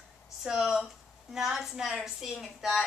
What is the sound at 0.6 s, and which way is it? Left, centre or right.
A woman's voice, centre.